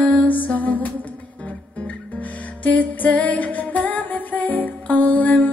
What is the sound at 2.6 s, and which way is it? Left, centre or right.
Music, left.